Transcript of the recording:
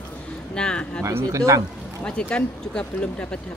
Nah, habis itu Kentang. Majikan juga belum dapat.